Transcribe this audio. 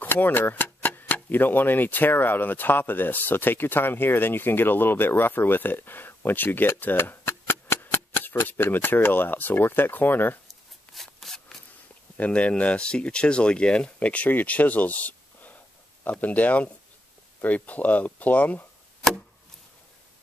Corner, you don't want any tear out on the top of this, so take your time here, then you can get a little bit rougher with it once you get this first bit of material out. So work that corner and then seat your chisel again. Make sure your chisel's up and down, very plumb.